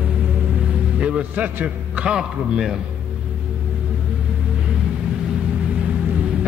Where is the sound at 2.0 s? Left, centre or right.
Centre.